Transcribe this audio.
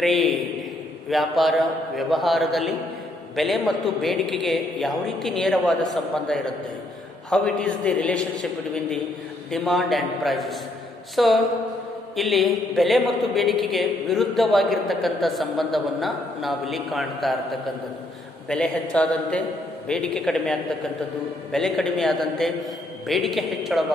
Trade, ವ್ಯಾಪಾರ ವ್ಯವಹಾರದಲ್ಲಿ ಬೆಲೆ ಮತ್ತು ಬೇಡಿಕೆಗೆ ಯಾವ ರೀತಿ ನೇರವಾದ ಸಂಬಂಧ ಇರುತ್ತೆ? How it is the relationship between the demand and prices? So ಇಲ್ಲಿ ಬೆಲೆ ಮತ್ತು ಬೇಡಿಕೆಗೆ ವಿರುದ್ಧವಾಗಿರ್ತಕ್ಕಂಥ ಸಂಬಂಧವನ್ನು ನಾವಿಲ್ಲಿ ಕಾಣ್ತಾ ಇರ್ತಕ್ಕಂಥದ್ದು. ಬೆಲೆ ಹೆಚ್ಚಾದಂತೆ ಬೇಡಿಕೆ ಕಡಿಮೆ ಆಗ್ತಕ್ಕಂಥದ್ದು, ಬೆಲೆ ಕಡಿಮೆ ಆದಂತೆ ಬೇಡಿಕೆ ಹೆಚ್ಚಳವಾಗ್ತಕ್ಕಂಥದ್ದು.